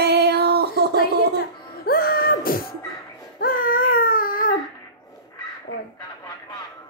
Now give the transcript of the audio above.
Fail. Ah! Ah! Oi.